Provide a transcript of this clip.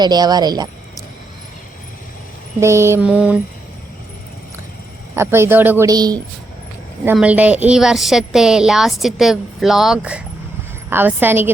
റെഡിയാവാറില്ല. ദേ moon. അപ്പോൾ ഇതോടുകൂടി നമ്മളുടെ ഈ വർഷത്തെ ലാസ്റ്റത്തെ വ്ളോഗ് അവസാനിക്കുന്നു.